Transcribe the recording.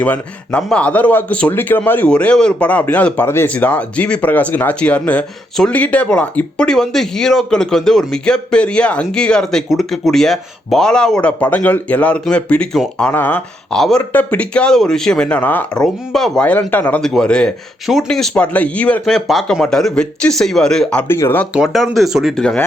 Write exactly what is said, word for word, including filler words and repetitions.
இவன் நம்ம அதர்வாக்கு சொல்லிக்கிற மாதிரி ஒரே ஒரு படம் அப்படின்னா அது பரதேசி தான். ஜிவி பிரகாஷுக்கு நாச்சியார்னு சொல்லிக்கிட்டே போகலாம். இப்படி வந்து ஹீரோக்களுக்கு வந்து ஒரு மிகப்பெரிய அங்கீகாரத்தை கொடுக்கக்கூடிய பாலாவோட படங்கள் எல்லாருக்குமே பிடிக்கும். ஆனால் அவர்கிட்ட பிடிக்காத ஒரு விஷயம் என்னன்னா, ரொம்ப வயலண்ட்டாக நடந்துக்குவார், ஷூட்டிங் ஸ்பாட்டில் ஈவருக்குமே பார்க்க மாட்டார், வச்சு செய்வார் அப்படிங்கிறதான் தொடர்ந்து சொல்லிட்டு இருக்காங்க.